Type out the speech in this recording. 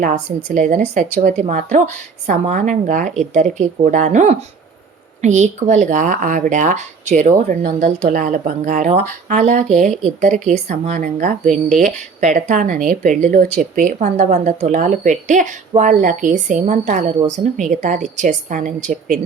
ఆశించలేదని సత్యవతి మాత్రం సమానంగా ఇద్దరికీ కూడాను ఈక్వల్గా ఆవిడ చెరో 200 తులాల బంగారం, అలాగే ఇద్దరికి సమానంగా వెండి పెడతానని పెళ్లిలో చెప్పి 100 100 తులాలు పెట్టి వాళ్ళకి సీమంతాల రోజును మిగతాది ఇచ్చేస్తానని చెప్పింది.